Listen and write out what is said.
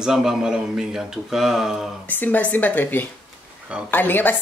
Nzambe amalamu mingi en tout cas. Simba simba très bien. Ah, okay. Alingi.